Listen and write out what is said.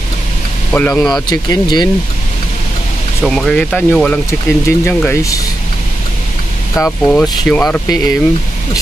Walang check engine. So makikita nyo, walang check engine dyan guys. Tapos yung RPM.